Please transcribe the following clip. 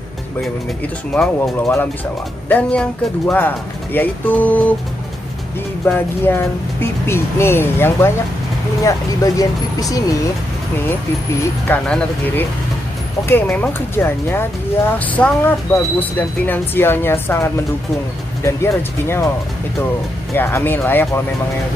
Sebagai pemimpin itu semua wallahu a'lam bishawab. Dan yang kedua yaitu di bagian pipi nih, yang banyak punya di bagian pipi sini nih, pipi kanan atau kiri. Oke, memang kerjanya dia sangat bagus dan finansialnya sangat mendukung, dan dia rezekinya itu ya amin lah ya kalau memang yang.